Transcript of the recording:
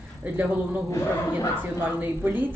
Для Головного управління національної поліції.